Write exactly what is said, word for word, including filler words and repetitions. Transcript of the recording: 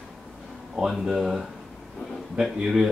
On the back area.